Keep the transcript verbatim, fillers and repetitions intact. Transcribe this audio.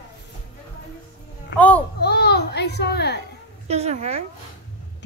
Oh! Oh, I saw that. Does it hurt?